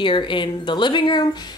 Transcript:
Here in the living room.